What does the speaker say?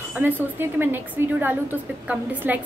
और मैं सोचती हूँ कि मैं नेक्स्ट वीडियो डालूँ तो उस पर कम डिसलाइक्स।